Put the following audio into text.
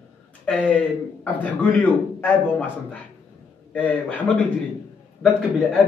Cabdixgooniyow, aad baa umahadsan tahay. Waxaa maqli jiray dadka bini.